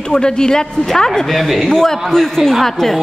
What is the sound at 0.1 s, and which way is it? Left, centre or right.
Speech, centre.